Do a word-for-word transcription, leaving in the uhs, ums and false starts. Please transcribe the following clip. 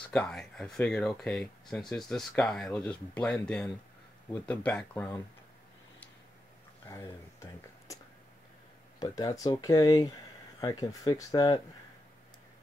Sky. I figured, okay, since it's the sky, it'll just blend in with the background. I didn't think. But that's okay. I can fix that.